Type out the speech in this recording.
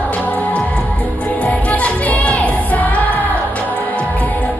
눈물 나게 다 같이!